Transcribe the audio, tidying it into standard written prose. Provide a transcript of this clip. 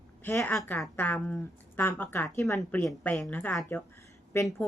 แพ้อากาศตามอากาศที่มันเปลี่ยนแปลงนะคะ อาจจะเป็นภู